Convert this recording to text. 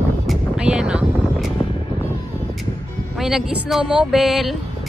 Ayan o. May nag-snowmobile.